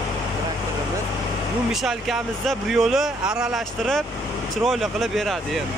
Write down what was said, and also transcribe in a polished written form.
Traktorimiz bu mishalkamizda bir yo'li aralashtirib chiroyli qilib beradi endi.